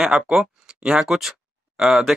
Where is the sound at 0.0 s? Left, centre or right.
Centre.